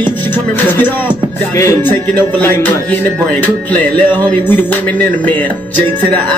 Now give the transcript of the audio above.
You should come and risk it all. Taking over like Pinky in the brain. Quit playing, little homie, we the women and the man. J to the I.